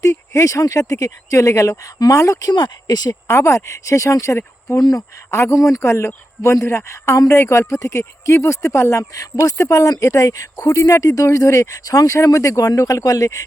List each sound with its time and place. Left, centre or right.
0.0 s speech: left
2.5 s speech: left
3.2 s speech: left
4.7 s speech: left
5.3 s speech: left